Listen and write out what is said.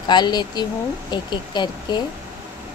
निकाल लेती हूँ एक एक करके।